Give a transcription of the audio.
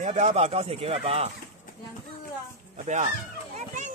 你要不要把高铁给爸爸？两个啊。要不要？